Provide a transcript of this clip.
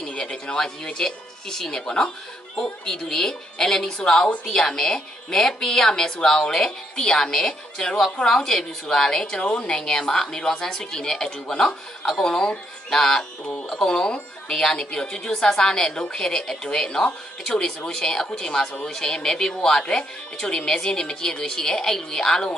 နေတဲ့အတွက် ကျွန်တော်ကရည်ရွယ်ချက်ရှိရှိနဲ့ပေါ့နော် ကိုပြည်သူတွေ NLD ဆိုတာကိုသိရမယ်၊ မဲပေးရမယ်ဆိုတာကိုလည်းသိရမယ်။ ကျွန်တော်တို့ကခရောင်းကျယ်ပြူဆိုတာလည်း ကျွန်တော်တို့နိုင်ငံမှာအမေဒေါ်အောင်ဆန်းစုကြည်နဲ့အတူပေါ့နော် အကုန်လုံးဒါဟိုအကုန်လုံးနေရနေပြီးတော့ ကြိုးကြိုးစားစားနဲ့လုပ်ခဲ့တဲ့အတွက်နော် တချို့တွေဆိုလို့ရှိရင် အခုချိန်မှာဆိုလို့ရှိရင် မဲပေးဖို့အတွက် တချို့တွေမဲစင်းတွေမကြည့်ရလို့ရှိတယ်။ အဲ့လူတွေအားလုံး